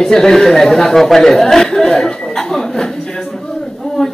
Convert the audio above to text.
Все женщины одинаково полезны. Интересно.